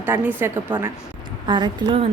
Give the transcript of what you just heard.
தண்ணி சேர்க்க போகிறேன். 1/2 கிலோ.